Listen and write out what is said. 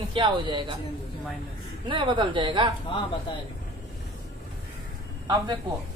क्या हो जाएगा? माइनस। नहीं बदल जाएगा? हाँ बताए। अब देखो।